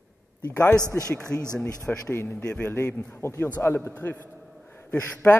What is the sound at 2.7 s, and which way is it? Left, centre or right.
A man's voice, left.